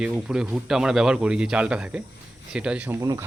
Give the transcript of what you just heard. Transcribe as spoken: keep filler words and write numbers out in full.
যে উপরে হুডটা আমরা ব্যবহার করি, যে চালটা থাকে, সেটা হচ্ছে সম্পূর্ণ।